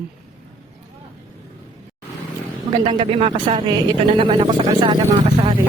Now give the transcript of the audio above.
Magandang gabi, mga kasari. Ito na naman ako sa kalsada, mga kasari.